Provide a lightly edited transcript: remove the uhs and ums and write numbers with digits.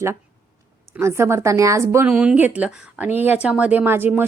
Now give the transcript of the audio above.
समर्थाने आज बनवून घेतलं. आणि याच्यामध्ये माझी.